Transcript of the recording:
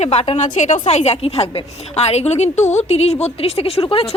Button আছে, এটাও size একই থাকবে। আর এগুলো কিন্তু 30-32 থেকে শুরু করে।